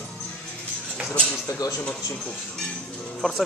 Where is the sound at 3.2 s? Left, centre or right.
Centre.